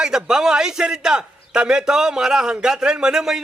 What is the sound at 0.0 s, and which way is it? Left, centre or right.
A man's voice, centre.